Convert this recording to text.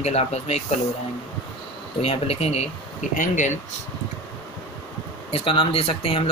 आपस में इक्वल हो जाएंगे। तो यहाँ पे लिखेंगे कि एंगल, इसका नाम दे सकते हैं हम।